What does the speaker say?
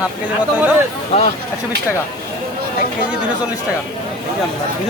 Half KG কত হলো? 120 টাকা। 1 কেজি 240 টাকা।